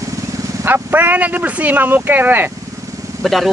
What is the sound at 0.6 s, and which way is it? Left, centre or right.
Speech, right.